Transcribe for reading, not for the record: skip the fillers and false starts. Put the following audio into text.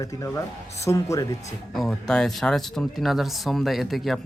3,500 সোম করে দিচ্ছে। ও, তাই 3,500 সোম দেয়, এতে কি?